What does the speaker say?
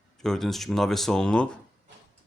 Gördüyünüz kimi naves olunub.